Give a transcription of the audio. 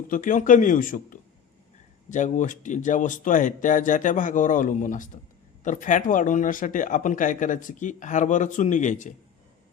शकतो किंवा कमी येऊ शकतो. ज्या गोष्टी, ज्या वस्तू आहेत त्या ज्या त्या भागावर अवलंबून असतात. तर फॅट वाढवण्यासाठी आपण काय करायचं की हरभरा चुन्नी घ्यायचे.